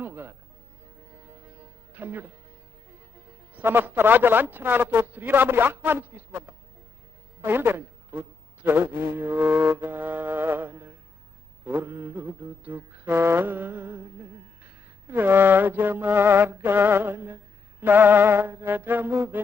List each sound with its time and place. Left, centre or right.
0.0 s speech: right
1.1 s music: right
2.9 s a man's voice: right
7.4 s mantra: right